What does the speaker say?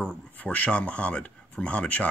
for Shah Muhammad, for Muhammad Shah.